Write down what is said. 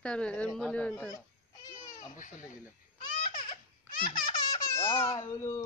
মনে। আব্বু চলে গেল।